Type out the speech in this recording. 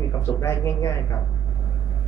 มีความสุขได้ง่าย ๆ ครับ